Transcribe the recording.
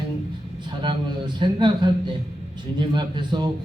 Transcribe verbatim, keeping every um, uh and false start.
사랑을 생각할 때 주님 앞에서.